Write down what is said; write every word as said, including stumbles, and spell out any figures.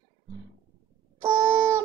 K.